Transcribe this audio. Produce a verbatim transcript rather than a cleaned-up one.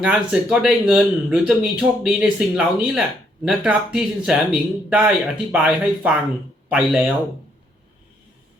งานเสร็จก็ได้เงิน หรือจะมีโชคดีในสิ่งเหล่านี้แหละนะครับ ที่สินแสหมิงได้อธิบายให้ฟังไปแล้ว